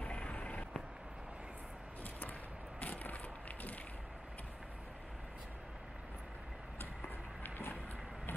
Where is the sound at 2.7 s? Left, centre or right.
Left.